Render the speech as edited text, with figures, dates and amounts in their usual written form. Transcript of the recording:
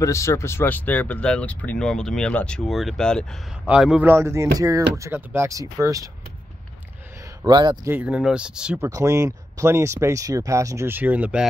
Bit of surface rust there, but that looks pretty normal to me. I'm not too worried about it. All right, moving on to the interior. We'll check out the back seat first. Right out the gate, you're going to notice it's super clean. Plenty of space for your passengers here in the back.